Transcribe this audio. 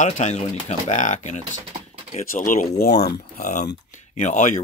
Lot of times when you come back and it's a little warm, you know, all your